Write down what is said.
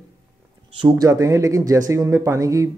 सूख जाते हैं, लेकिन जैसे ही उनमें पानी की